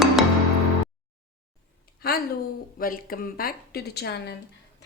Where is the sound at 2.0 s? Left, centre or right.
Left.